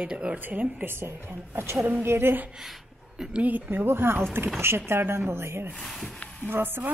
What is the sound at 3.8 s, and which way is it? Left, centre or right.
Speech, right.